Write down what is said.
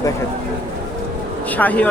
দেখেন। শাহিওয়াল।